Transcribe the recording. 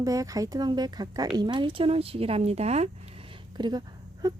화이트 동백 각각 22,000원씩이랍니다. 그리고 흑.